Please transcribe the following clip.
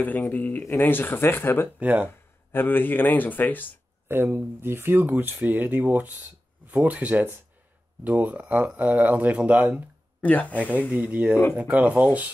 Die ineens een gevecht hebben, hebben we hier ineens een feest. En die feel-good sfeer die wordt voortgezet door André van Duin. Ja. Eigenlijk, die een carnavals.